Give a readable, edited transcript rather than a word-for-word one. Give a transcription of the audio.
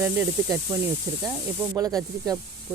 ரெண்டு எடுத்து கட் பண்ணி வச்சுருக்கேன். எப்பவும் போல் கத்திரிக்காய்.